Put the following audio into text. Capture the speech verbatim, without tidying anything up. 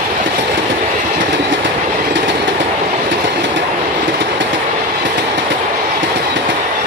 (no speech)